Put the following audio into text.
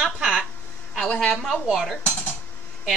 My pot, I would have my water, and